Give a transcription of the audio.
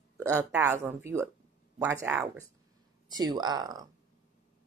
1,000 view watch hours to